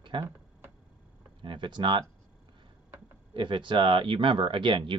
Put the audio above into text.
Okay. And if it's not, if it's, you remember, again, you